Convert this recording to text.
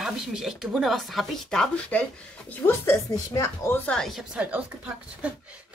Habe ich mich echt gewundert, was habe ich da bestellt? Ich wusste es nicht mehr, außer ich habe es halt ausgepackt.